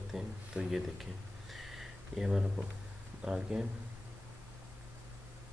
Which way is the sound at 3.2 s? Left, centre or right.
Centre.